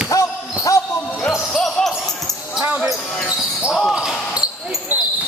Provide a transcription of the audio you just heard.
Help! Help him! Pound it.